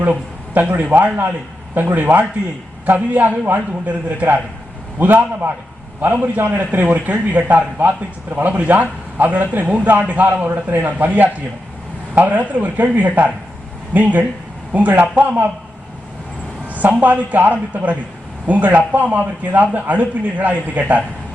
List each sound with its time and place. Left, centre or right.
0.0 s a sound: right
0.7 s a man's voice: right
4.9 s a man's voice: right
16.6 s a man's voice: right